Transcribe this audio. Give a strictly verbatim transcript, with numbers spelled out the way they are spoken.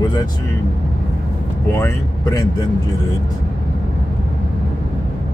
Depois a gente põe prendendo direito.